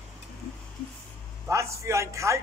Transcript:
Was für ein